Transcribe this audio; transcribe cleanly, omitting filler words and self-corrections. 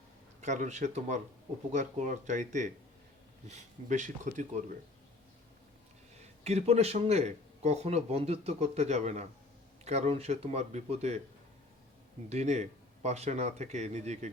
কারণ সে তোমার উপকার করার চাইতে বেশি ক্ষতি করবে। কৃপণের সঙ্গে কখনো বন্ধুত্ব করতে যাবে না, কারণ সে তোমার বিপদে দিনে পাশে না থেকে নিজেকে।